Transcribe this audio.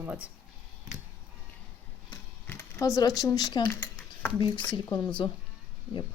Hadi. Hazır açılmışken büyük silikonumuzu yapalım.